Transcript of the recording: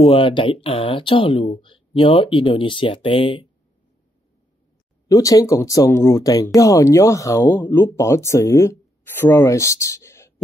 Ua daim av cog lus nyob Indonesia teb. Lub tsheb koom txoos Ruteng yog nyob hauv lub pov txwv Flores.